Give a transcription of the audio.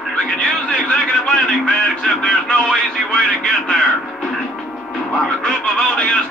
We could use the executive landing pad, except there's no easy way to get there. Wow. A group of ODS.